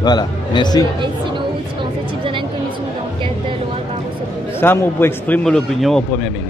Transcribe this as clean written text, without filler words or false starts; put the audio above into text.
Voilà, mersi. E sinon, ou ti panse ti bizin enn komision danket lor Alvaro Sobrinho? Sa, mo pou exprim mo lopinion o Premie Minis.